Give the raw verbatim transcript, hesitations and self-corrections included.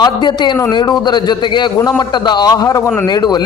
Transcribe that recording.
ಆದ್ಯತೆಯನ್ನು ನೀಡುವುದರ ಜೊತೆಗೆ ಗುಣಮಟ್ಟದ ಆಹಾರವನ್ನು ನೀಡುವಲ್ಲಿ.